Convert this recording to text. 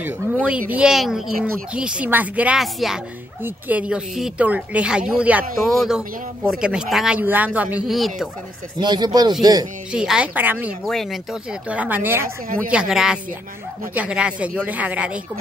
Muy bien y muchísimas gracias. Y que Diosito les ayude a todos porque me están ayudando a mi hijito. No, eso es para usted. Sí, es para mí. Bueno, entonces de todas maneras, muchas gracias. Muchas gracias, yo les agradezco.